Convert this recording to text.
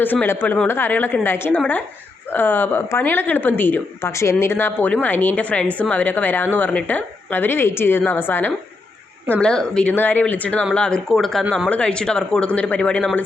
ദിവസം എളുപ്പമുള്ള കറികളൊക്കെ ഉണ്ടാക്കി നമ്മുടെ പണികളൊക്കെ എളുപ്പം തീരും. പക്ഷേ എന്നിരുന്നാൽ പോലും അനിയന്റെ ഫ്രണ്ട്സും അവരൊക്കെ വരാമെന്ന് പറഞ്ഞിട്ട് അവർ വെയിറ്റ് ചെയ്തിരുന്ന അവസാനം നമ്മൾ വിരുന്നുകാരെ വിളിച്ചിട്ട് നമ്മൾ അവർക്ക് കൊടുക്കാതെ നമ്മൾ കഴിച്ചിട്ട് അവർക്ക് കൊടുക്കുന്നൊരു പരിപാടി നമ്മൾ.